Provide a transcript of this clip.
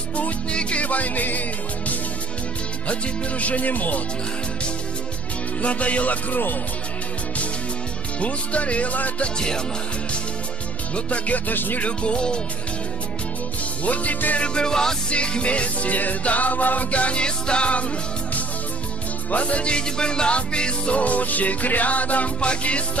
Спутники войны. А теперь уже не модно, надоела кровь, устарела эта тема, ну так это ж не любовь. Вот теперь бы вас всех вместе, да в Афганистан, посадить бы на песочек рядом Пакистан.